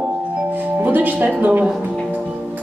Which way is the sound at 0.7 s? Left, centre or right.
Right.